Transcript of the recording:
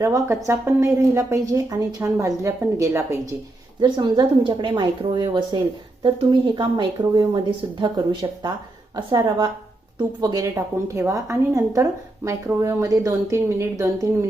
रवा कच्चा पण नाही राहिला पाहिजे आणि छान भाजला पण गेला पाहिजे. जर समजा तुमच्याकडे मायक्रोवेव्ह असेल तर तुम्ही हे काम मायक्रोवेव्हमध्ये सुद्धा करू शकता. असा रवा तूप वगैरे टाकून ठेवा आणि नंतर मायक्रोवेव्हमध्ये 2-3 मिनिट 2-3 मिनिट.